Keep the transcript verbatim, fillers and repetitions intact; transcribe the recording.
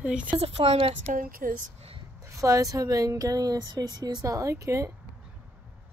He has a fly mask on because the flies have been getting in his face. He does not like it.